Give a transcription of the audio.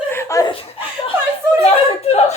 아니, 발소리가 들어.